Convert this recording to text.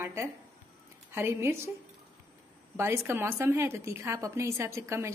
टमाटर, हरी मिर्च। बारिश का मौसम है तो तीखा आप अपने हिसाब से कम या।